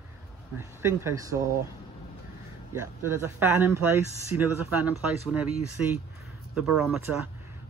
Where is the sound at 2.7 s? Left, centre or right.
Centre.